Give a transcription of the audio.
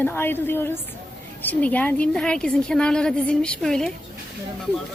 Ayrılıyoruz. Şimdi geldiğimde herkesin kenarlara dizilmiş böyle.